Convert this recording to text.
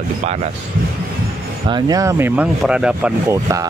Lagi panas. Hanya memang peradaban kota.